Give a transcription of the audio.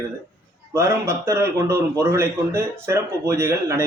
வரும் பக்தர்கள் கொண்டு வரும் பொருள்களை கொண்டு சிறப்பு பூஜைகள்.